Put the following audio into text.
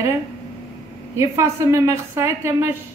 Eu faço a mesma receita, mas